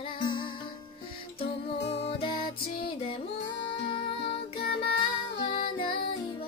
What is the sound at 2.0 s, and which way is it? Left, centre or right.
Music, left.